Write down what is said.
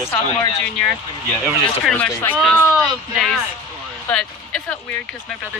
Sophomore, junior. Yeah, it was just pretty much like those days. But it felt weird because my brother.